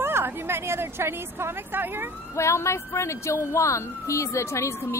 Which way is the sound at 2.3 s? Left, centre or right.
Left.